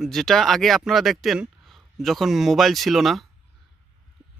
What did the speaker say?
যেটা আগে আপনারা দেখতেন যখন মোবাইল ছিল না।